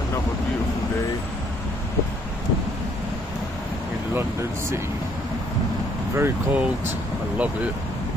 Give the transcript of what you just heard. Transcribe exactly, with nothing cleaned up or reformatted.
Another beautiful day in London City. Very cold, I love it.